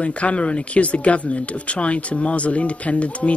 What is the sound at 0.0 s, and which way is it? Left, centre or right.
Speech, left.